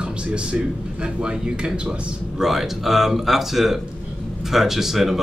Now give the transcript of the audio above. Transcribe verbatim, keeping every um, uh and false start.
COMSIA Sue and why you came to us. Right. Um, after purchasing about